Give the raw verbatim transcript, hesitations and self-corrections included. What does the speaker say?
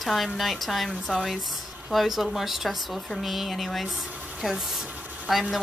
Time, nighttime is always, always a little more stressful for me anyways, because I'm the